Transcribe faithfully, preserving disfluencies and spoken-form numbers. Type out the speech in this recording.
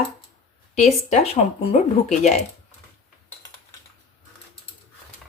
টেস্টটা সম্পূর্ণ ঢুকে যায়।